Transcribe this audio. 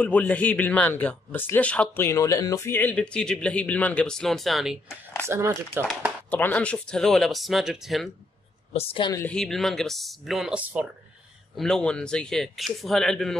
بلبل لهيب المانجا، بس ليش حاطينه؟ لأنه في علبة بتيجي بلهيب المانجا بس لون ثاني، بس أنا ما جبتها. طبعا أنا شفت هذولا بس ما جبتهن، بس كان اللهيب المانجا بس بلون أصفر وملون زي هيك. شوفوا هالعلبه من.